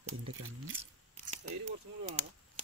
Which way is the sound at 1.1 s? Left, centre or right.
Right.